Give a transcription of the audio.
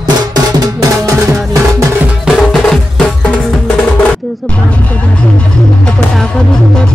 आवाज़ आ रही है इसमें। और ये देख सकते हो सब बात कर रहे हैं। तो पटाखा भी।